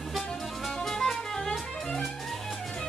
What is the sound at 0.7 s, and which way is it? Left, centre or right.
Music, centre.